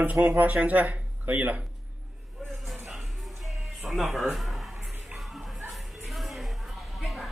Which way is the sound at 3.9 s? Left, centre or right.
Centre.